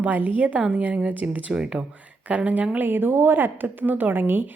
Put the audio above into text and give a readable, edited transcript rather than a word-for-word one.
വലിയതാണെന്ന് ഞാനിങ്ങനെ ചിന്തിച്ചു പോയിട്ടോ. കാരണം ഞങ്ങൾ ഏതോ ഒരറ്റത്തുനിന്ന് തുടങ്ങി.